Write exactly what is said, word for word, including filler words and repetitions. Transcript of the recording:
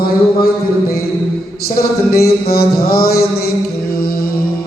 സഹായവുമായി തീരട്ടെ, സകലത്തിന്റെയും നാഥായ എന്നേക്കും.